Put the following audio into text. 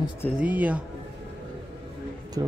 Este día. Creo